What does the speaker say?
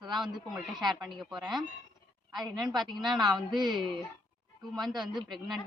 தான் வந்து இப்போ உங்கள்கிட்ட ஷேர் பண்ணிக்க போகிறேன். அது என்னென்னு பார்த்தீங்கன்னா, நான் வந்து 2 மந்த் வந்து ப்ரெக்னென்ட்.